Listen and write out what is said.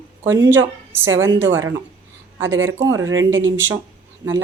கொஞ்சம் செவந்து வரணும். அது வரைக்கும் ஒரு 2 நிமிஷம் நல்லா.